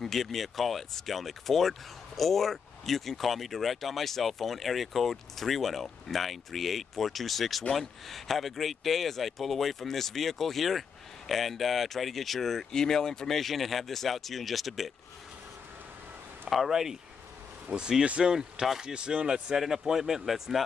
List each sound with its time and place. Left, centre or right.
0.0 s speech: centre
16.4 s speech: centre; by 18.3 s right
18.3 s speech: centre